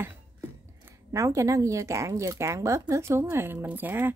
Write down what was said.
Nấu cho nó vừa cạn bớt nước xuống rồi mình sẽ.